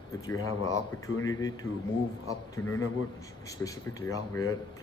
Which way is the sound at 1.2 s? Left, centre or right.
Centre.